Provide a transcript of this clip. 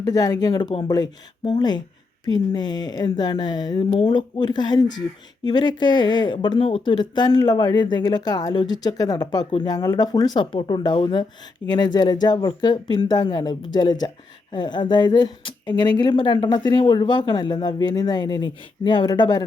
ജാനകി അങ്ങോട്ട് പോകുമ്പോഴേ, മോളെ പിന്നെ എന്താണ് മോള് ഒരു കാര്യം ചെയ്യും, ഇവരൊക്കെ ഇവിടുന്ന് തുരത്താനുള്ള വഴി എന്തെങ്കിലുമൊക്കെ ആലോചിച്ചൊക്കെ നടപ്പാക്കും, ഞങ്ങളുടെ ഫുൾ സപ്പോർട്ടും ഉണ്ടാവുമെന്ന് ഇങ്ങനെ ജലജ അവൾക്ക് പിന്താങ്ങാണ്. ജലജ അതായത് എങ്ങനെയെങ്കിലും രണ്ടെണ്ണത്തിനെ ഒഴിവാക്കണമല്ലോ, നവ്യനെ നയനനെ. ഇനി അവരുടെ ഭരണം.